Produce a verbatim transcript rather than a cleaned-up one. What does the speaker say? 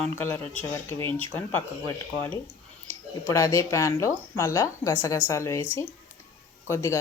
Brown colour వచ్చే వరకు వేయించుకొని పక్కకు పెట్టుకోవాలి. ఇప్పుడు అదే ప్యాన్లో మళ్ళీ గసగసాలు వేసి కొద్దిగా.